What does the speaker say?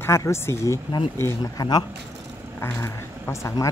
ธาตุฤาษีนั่นเองนะคะเนาะ ก็สามารถ